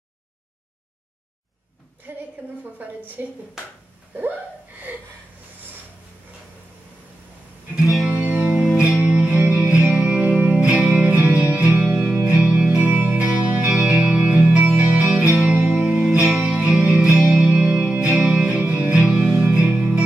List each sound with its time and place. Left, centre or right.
2.1 s a sound: right
3.2 s speech: right
7.8 s music: centre
8.1 s music: centre